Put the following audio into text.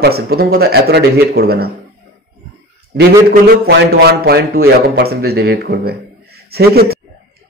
প্রথম কথা এতটা ডেভিয়েট করবে না, ডেভিয়েট করলেও 0.1 0.2 এরকম পার্সেন্টেজ ডেভিয়েট করবে। সেই ক্ষেত্রে।